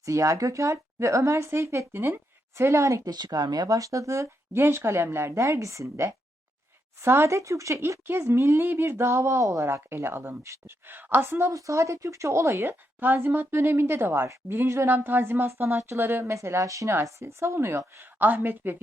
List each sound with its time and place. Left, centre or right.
0.0 s speech: right
3.0 s a woman's voice: right
3.7 s speech: right
4.6 s speech: right
8.0 s speech: right
10.8 s speech: right
11.5 s speech: right
13.0 s speech: right
18.2 s a woman's voice: right